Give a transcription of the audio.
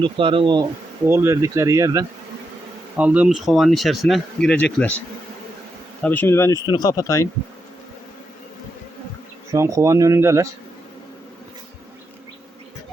Kondukları o oğul verdikleri yerden aldığımız kovanın içerisine girecekler. Tabii şimdi ben üstünü kapatayım. Şu an kovanın önündeler.